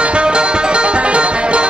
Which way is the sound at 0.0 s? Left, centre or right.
Right.